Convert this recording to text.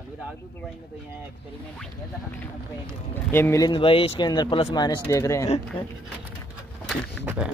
ये मिलिंद भाई इसके अंदर प्लस माइनस देख रहे हैं।